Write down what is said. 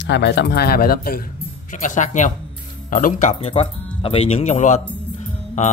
2782, 2784 rất là sát nhau, nó đúng cặp nha các bác. Tại vì những dòng loa.